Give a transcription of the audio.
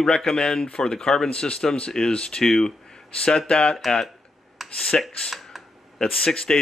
Recommend for the carbon systems is to set that at 6. That's 6 days.